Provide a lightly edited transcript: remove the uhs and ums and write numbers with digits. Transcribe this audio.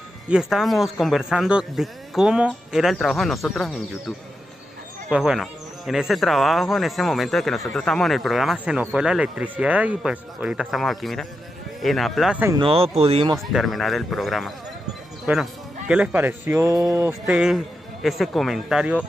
Y estábamos conversando de cómo era el trabajo de nosotros en YouTube. Pues bueno, en ese trabajo, en ese momento de que nosotros estábamos en el programa, se nos fue la electricidad y pues ahorita estamos aquí, mira, en la plaza y no pudimos terminar el programa. Bueno, ¿qué les pareció a ustedes ese comentario?